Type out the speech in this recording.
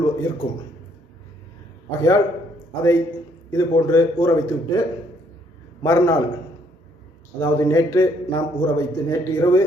இருக்கும். ஆகையால் அதை இது போன்று ஊற வைத்துவிட்டு மறுநாள், அதாவது நேற்று நாம் ஊற வைத்து நேற்று இரவு.